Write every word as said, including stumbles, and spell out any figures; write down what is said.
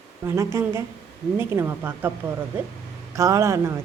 வணக்கங்க. இன்றைக்கி நம்ம பார்க்க போகிறது காளானை.